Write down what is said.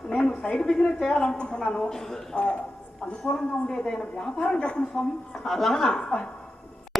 నేను side business చేయాలనుకుంటున్నాను. అనుకూలంగా ఉండేదైనా వ్యాపారం చెప్పండి స్వామి. అలానా?